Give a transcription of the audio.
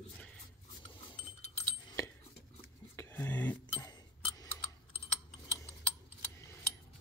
Okay.